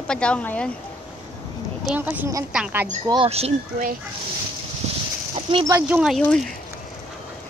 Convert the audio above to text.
Pa daw ngayon. Ito yung kasing ang tangkad ko, syempre. At may bagyo ngayon.